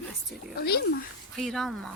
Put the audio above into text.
Gösteriyorum. Alayım mı? Hayır, alma.